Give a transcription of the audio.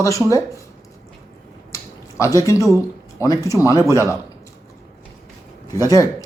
কথা শুনলে আজকে কিন্তু অনেক কিছু মানে বোঝালাম, ঠিক আছে?